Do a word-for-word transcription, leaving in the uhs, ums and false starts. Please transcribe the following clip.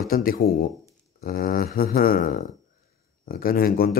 Bastante jugo. Ajá. Acá nos encontramos.